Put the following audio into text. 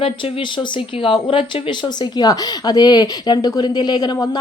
ഉറച്ചു വിശ്വസിക്കുക, ഉറച്ചു വിശ്വസിക്കുക. അതേ 2 കൊരിന്ത്യർ ലേഖനം 1-ാം.